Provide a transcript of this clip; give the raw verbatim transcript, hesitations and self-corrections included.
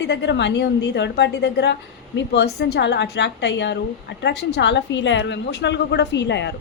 దగ్గర మనీ ఉంది, third party దగ్గర మీ పర్సన్ చాలా అట్రాక్ట్ అయ్యారు, అట్రాక్షన్ చాలా ఫీల్ అయ్యారు, ఎమోషనల్గా కూడా ఫీల్ అయ్యారు.